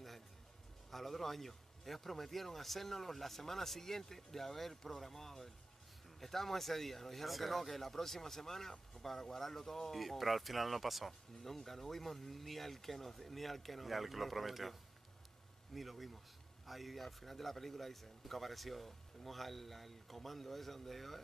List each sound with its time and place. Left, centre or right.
0.8 s a man's voice: centre